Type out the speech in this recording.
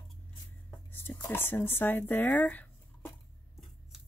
Stick this inside there.